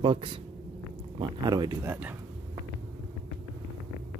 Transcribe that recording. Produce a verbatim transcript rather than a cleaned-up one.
Bucks. Come on, how do I do that?